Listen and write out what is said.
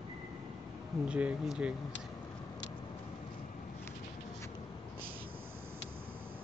Jaggi Jaggi.